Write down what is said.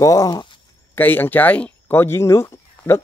Có cây ăn trái, có giếng nước, đất.